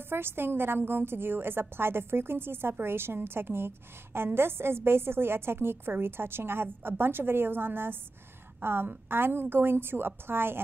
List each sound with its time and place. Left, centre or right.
0.1 s a woman's voice: right